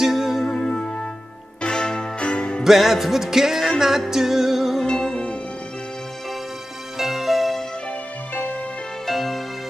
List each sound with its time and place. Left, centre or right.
0.0 s music: centre
0.5 s music: centre
2.6 s music: centre
4.8 s music: centre
7.0 s music: centre
9.0 s music: centre